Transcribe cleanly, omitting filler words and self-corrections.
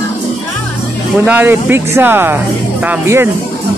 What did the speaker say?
Una de pizza también.